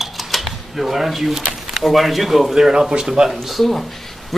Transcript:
Here, why don't you go over there and I'll push the buttons. Cool.